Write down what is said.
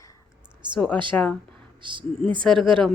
So अशा निसर्गरम्य.